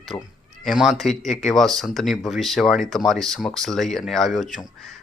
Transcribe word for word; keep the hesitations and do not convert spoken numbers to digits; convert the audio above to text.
મિત્રો, એમાંથી જ એક એવા સંતની ભવિષ્યવાણી તમારી સમક્ષ લઈ અને આવ્યો છું.